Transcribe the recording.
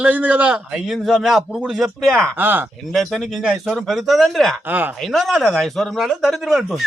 అయింది కదా. అయ్యింది స్వామి, అప్పుడు కూడా చెప్పురా, ఎండైతే నీకు ఇంకా ఐశ్వర్యం పెరుగుతుందండి. అయినా రాలేదు, ఐశ్వర్యం రాలేదు, దరిద్రం పెడుతుంది.